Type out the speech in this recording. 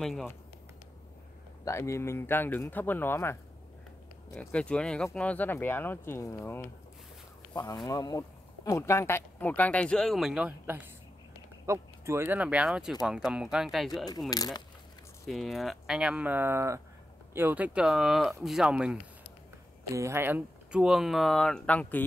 Mình rồi. Tại vì mình đang đứng thấp hơn nó mà. Cây chuối này gốc nó rất là bé, nó chỉ khoảng một gang tay rưỡi của mình thôi. Đây, gốc chuối rất là bé, nó chỉ khoảng tầm một gang tay rưỡi của mình đấy. Thì anh em yêu thích video mình thì hãy ấn chuông đăng ký.